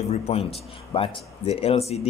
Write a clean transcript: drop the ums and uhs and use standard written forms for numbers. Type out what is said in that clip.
Every point, but the LCD.